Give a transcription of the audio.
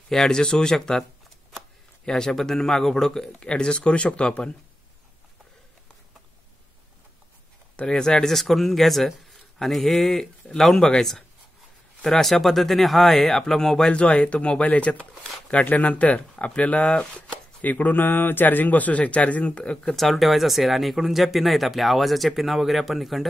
हे ॲडजस्ट होऊ शकतात. हे अशा पद्धतीने मागं पुढं ॲडजस्ट करू शकतो आपण. तर याचा ॲडजस्ट करून घ्यायचं आणि हे लावून बघायचं. तर अशा पद्धतीने हा आहे आपला मोबाईल जो आहे तो मोबाईल याच्यात गाठल्यानंतर आपल्याला इकडून चार्जिंग बसू शकतो, चार्जिंग चालू ठेवायचं असेल आणि इकडून ज्या पिना आहेत आपल्या आवाजाच्या पिना वगैरे आपण इकडं.